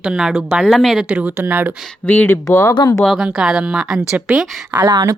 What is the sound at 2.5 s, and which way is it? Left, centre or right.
Speech, left.